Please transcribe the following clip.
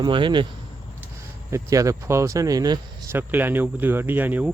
આમાં છે ને અત્યારે ફળ છે ને એને સકલા ને એવું બધું હડિયા ને એવું.